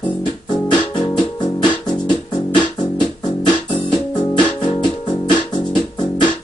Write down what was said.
(no speech)